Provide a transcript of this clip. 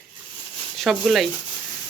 সবগুলাই।